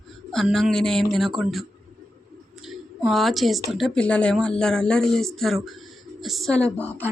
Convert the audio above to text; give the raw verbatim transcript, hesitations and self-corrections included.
అన్నం గిన ఏం తినకుండా. వాచ్ చేస్తుంటే పిల్లలేమో అల్లరి అల్లరి చేస్తారు అస్సలు.